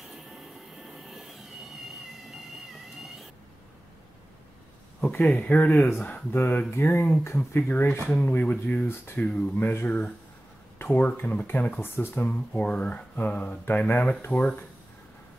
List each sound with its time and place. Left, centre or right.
0.1 s a sound: centre
5.0 s speech: centre
5.7 s speech: left
5.9 s speech: centre
6.3 s speech: left
8.8 s speech: left
9.2 s speech: centre
9.6 s speech: left
9.8 s speech: left
10.8 s a sound: left
11.1 s speech: left
12.3 s speech: centre